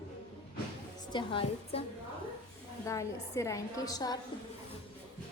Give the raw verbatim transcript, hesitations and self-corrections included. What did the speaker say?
Стягається. Далі сіренький шарфик.